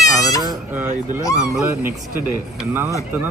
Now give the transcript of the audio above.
അവര് ഇതിൽ നമ്മൾ നെക്സ്റ്റ് ഡേ എന്നാണ് എത്തുന്നത്.